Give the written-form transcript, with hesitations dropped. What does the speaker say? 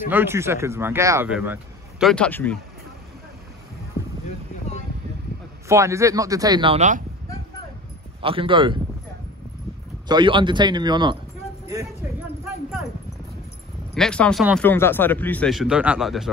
No 2 seconds, man. Get out of here, man. Don't touch me. Fine, is it not detained now, no? I can go. So are you undetaining me or not? You're undetained, go. Next time someone films outside a police station, don't act like this.